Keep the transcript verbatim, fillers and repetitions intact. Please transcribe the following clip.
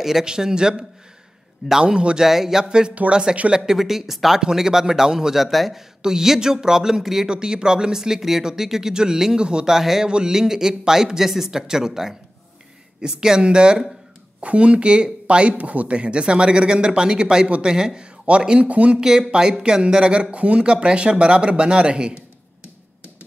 Erection जब down हो जाए या फिर थोड़ा sexual activity start होने के बाद में डाउन हो जाता है, तो ये जो प्रॉब्लम क्रिएट होती है, ये प्रॉब्लम इसलिए क्रिएट होती है क्योंकि जो लिंग होता है वो लिंग एक पाइप जैसी स्ट्रक्चर होता है। इसके अंदर खून के पाइप होते हैं, जैसे हमारे घर के अंदर पानी के पाइप होते हैं, और इन खून के पाइप के अंदर अगर खून का प्रेशर बराबर बना रहे।